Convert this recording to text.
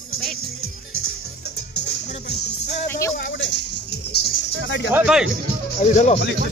Wait. Thank you.